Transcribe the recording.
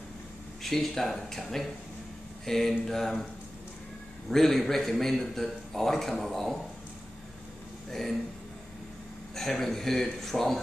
She started coming and really recommended that I come along, and having heard from